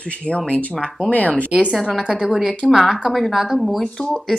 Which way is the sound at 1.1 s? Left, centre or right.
Left.